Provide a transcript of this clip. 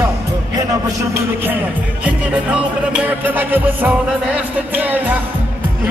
And I wish you really can. Kicking it home in America like it was on an Amsterdam.